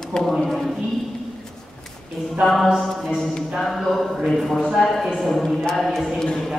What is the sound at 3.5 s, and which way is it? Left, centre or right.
A man's voice, centre.